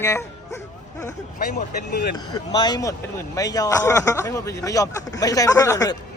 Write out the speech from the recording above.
ไง ไม่หมดเป็นหมื่น ไม่หมดเป็นหมื่นไม่ยอม ไม่หมดเป็นหมื่นไม่ยอม ไม่ใช่ไม่หมดเป็นหมื่น